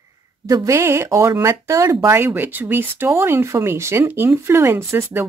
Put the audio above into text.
The way or method by which we store information influences the